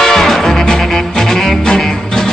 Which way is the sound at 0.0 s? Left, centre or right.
Centre.